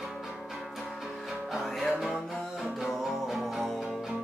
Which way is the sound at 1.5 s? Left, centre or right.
Centre.